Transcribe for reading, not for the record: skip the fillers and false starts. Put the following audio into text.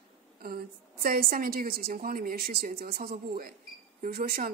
在下面这个矩形框里面是选择操作部位，比如说上。